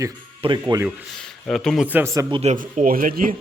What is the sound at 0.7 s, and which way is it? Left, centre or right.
Speech, right.